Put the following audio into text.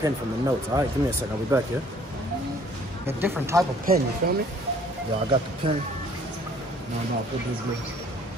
Pen from the notes. All right, give me a second. I'll be back here. A different type of pen, you feel me? Yeah, I got the pen. Now I'm about to put this.